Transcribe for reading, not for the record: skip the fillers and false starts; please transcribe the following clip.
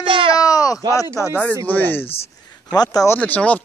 Jao, hvata David Luiz. Hvata odličnu loptu.